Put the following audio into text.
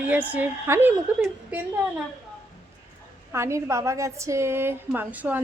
আছে হানি মুখে পেন দেয় না। হানির বাবা গেছে মাংস।